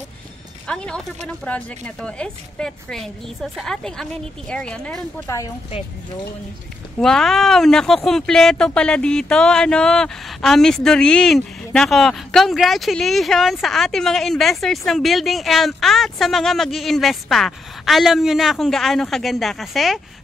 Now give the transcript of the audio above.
Ang ina-offer po ng project na to is pet friendly. So sa ating amenity area, meron po tayong pet zone. Wow! Nako, kumpleto pala dito, ano, Miss Doreen. Nako, congratulations sa ating mga investors ng Building Elm at sa mga mag invest pa. Alam nyo na kung gaano kaganda kasi.